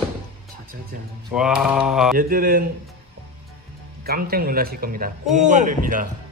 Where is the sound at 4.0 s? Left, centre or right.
Right.